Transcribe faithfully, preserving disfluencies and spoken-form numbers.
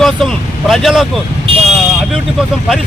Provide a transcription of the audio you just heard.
కోసం, ప్రజలకు ఆ, అభివృద్ధి కోసం పరి.